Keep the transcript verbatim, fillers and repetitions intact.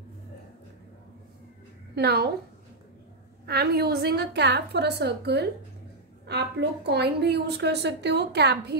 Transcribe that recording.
Now I am using a cap for a circle. आप लोग coin भी use कर सकते हो, कैप भी।